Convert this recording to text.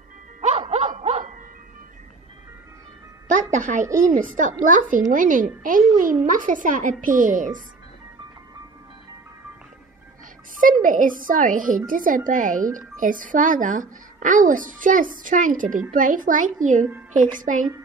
But the hyena stopped laughing when an angry Mufasa appears. Simba is sorry he disobeyed his father. "I was just trying to be brave like you," he explained.